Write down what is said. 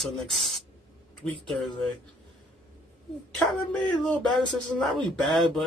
Until next week, Thursday. Kind of made a little bad decisions. Not really bad, but